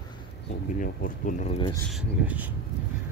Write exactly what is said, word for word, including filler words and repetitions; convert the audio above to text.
Mobilnya Fortuner guys, guys.